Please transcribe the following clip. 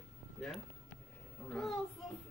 Yeah? All right.